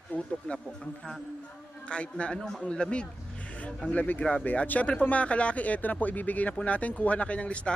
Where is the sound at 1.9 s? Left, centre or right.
Left.